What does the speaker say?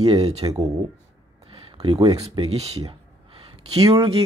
B의 제곱 그리고 x 빼기 c야. 기울기.